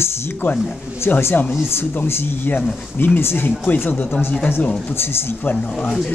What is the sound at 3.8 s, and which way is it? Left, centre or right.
Speech, left.